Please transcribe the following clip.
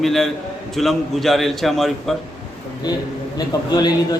જુલમ ગુજારેલ છે અમારી ઉપર. એટલે કબજો લઈ લીધો.